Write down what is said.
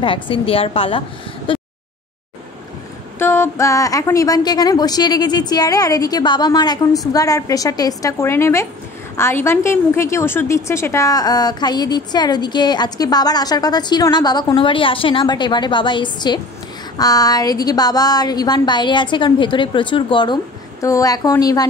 Vaccine দেওয়ার পালা। তো এখন ইভানকে এখানে বসিয়ে রেখেছি চেয়ারে, আর এদিকে বাবা মার এখন সুগার আর প্রেশার টেস্টটা করে নেবে। আর ইভানকে মুখে কি ওষুধ দিচ্ছে সেটা খাইয়ে দিচ্ছে। আর ওদিকে আজকে বাবার আসার কথা ছিল না, বাবা কোনোবারই আসে না, বাট এবারে বাবা এসছে। আর এদিকে বাবা আর ইভান বাইরে আছে, কারণ ভেতরে প্রচুর গরম। তো এখন ইভান।